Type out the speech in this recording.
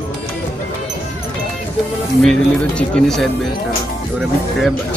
मेरे लिए तो चिकन ही शायद बेस्ट है। और अभी क्रैब।